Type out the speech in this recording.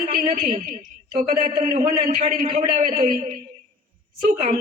શાંતિ નથી તો કદાચ તમને હોનાની થાળીમાં ખવડાવે તો ઈ શું કામ?